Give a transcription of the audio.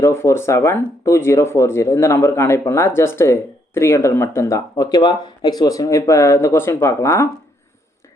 0472040 இந்த நம்பருக்கு கான்டாக்ட் பண்ணலாம். ஜஸ்ட்டு 300 மட்டும்தான். ஓகேவா? நெக்ஸ்ட் கொஸ்டின், இப்போ இந்த கொஸ்டின் பார்க்கலாம்.